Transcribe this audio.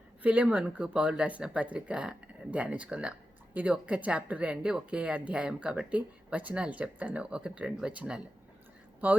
ఫిలెమోనుకు పౌలు రాసిన పత్రిక ధ్యానించుకుందాం. ఇది ఒక్క చాప్టరే అండి, ఒకే అధ్యాయం కాబట్టి వచనాలు చెప్తాను, 1-2 వచనాలు. పౌలు.